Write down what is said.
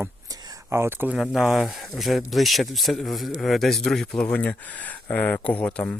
А от коли вже ближче, десь в другій половині кого там.